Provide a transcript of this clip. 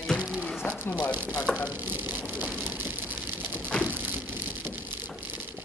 Irgendwie Satznummer kann.